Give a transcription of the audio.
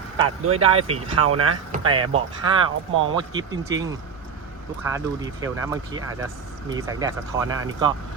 ตัดด้วยด้ายสีเทานะ แต่เบาะผ้าออฟมองว่ากริบจริง ๆ ลูกค้าดู detail นะ บางทีอาจจะมีแสงแดดสะท้อนนะ อันนี้ก็